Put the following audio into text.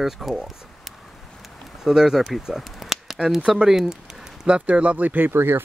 There's Coles. So there's our pizza. And somebody left their lovely paper here.